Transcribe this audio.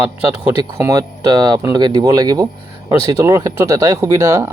মাত্ৰাত সঠিক সময়ত আপোনালোকে দিব লাগিব। আৰু চিতলৰ ক্ষেত্ৰত এটাই সুবিধা।